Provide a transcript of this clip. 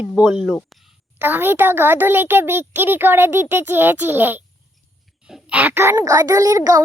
বলল, তুমি তো গধূলিকে বিক্রি করে দিতে চেয়েছিলে, এখন গধূলির।